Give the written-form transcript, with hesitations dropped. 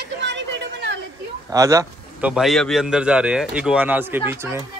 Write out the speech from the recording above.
तुम्हारी वीडियो बना लेती हूँ। आजा। तो भाई अभी अंदर जा रहे हैं इगुआनास के बीच में।